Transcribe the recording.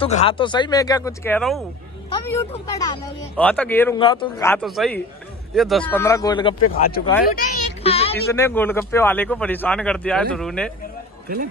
तू खा तो सही, मैं क्या कुछ कह रहा हूँ? हम यूट्यूब पर डालोगे। हाँ तो घेरूंगा, तू खा तो सही। ये 10-15 गोलगप्पे खा चुका है। इसने गोलगप्पे वाले को परेशान कर दिया है ध्रुव ने।